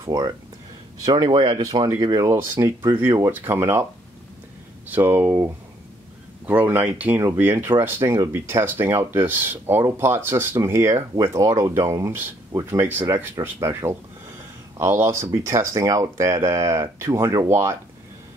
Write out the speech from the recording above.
For it. So anyway, I just wanted to give you a little sneak preview of what's coming up. So Grow 19 will be interesting. It'll be testing out this autopot system here with auto domes, which makes it extra special. I'll also be testing out that 200 watt